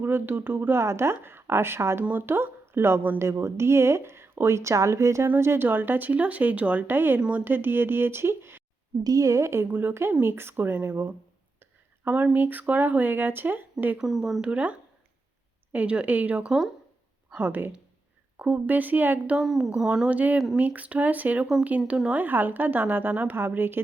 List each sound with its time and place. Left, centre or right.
0.0 s speech: right
5.3 s speech: right
9.0 s a woman's voice: right
9.6 s speech: right
14.0 s speech: centre
14.4 s speech: centre
19.4 s a woman's voice: centre
20.1 s speech: right